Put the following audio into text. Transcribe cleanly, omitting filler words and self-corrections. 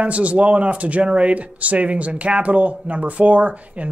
Expenses low enough to generate savings in capital. Number four,